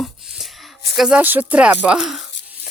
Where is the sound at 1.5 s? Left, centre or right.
Right.